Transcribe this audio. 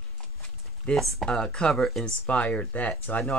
This cover inspired that. So I know